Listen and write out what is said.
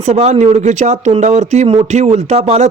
विधानसभा निवडणुकीच्या तोंडावरती मोठी उलथापालथ.